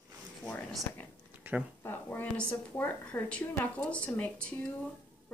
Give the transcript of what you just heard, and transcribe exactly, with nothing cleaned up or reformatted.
Four in a second. Okay. But we're gonna support her two knuckles to make two.